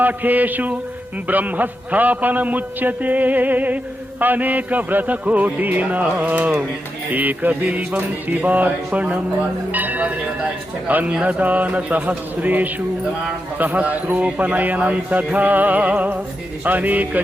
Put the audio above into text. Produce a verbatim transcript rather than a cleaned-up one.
పాఠేషు బ్రహ్మస్థాపనముచ్యతే అనేక వ్రతకోటీనాం ఏకబిల్వం శివార్పణం. అన్నదాన సహస్రేషు సహస్రోపనయనం తథా అనేక.